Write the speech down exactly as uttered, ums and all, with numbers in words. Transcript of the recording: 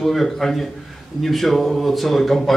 Человек, а не, не все целая компания.